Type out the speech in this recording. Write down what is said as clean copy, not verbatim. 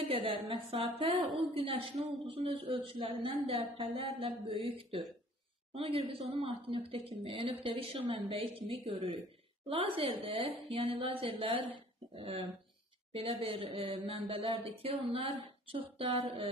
Qədər məsafə o günəşin ulduzun öz ölçülərindən dəfələrlə böyükdür. Ona görə biz onu maddi nöqtə kimi, nöqtəvi işıq mənbəyi kimi görürük. Lazerdə, yəni lazerlər belə bir mənbələrdir ki, onlar çox dar.